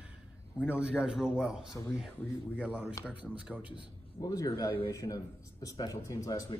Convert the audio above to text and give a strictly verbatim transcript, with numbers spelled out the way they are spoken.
We know these guys real well, so we, we, we got a lot of respect for them as coaches. What was your evaluation of the special teams last week?